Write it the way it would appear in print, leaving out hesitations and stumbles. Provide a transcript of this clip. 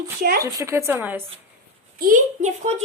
Że przykręcona jest. I nie wchodzi.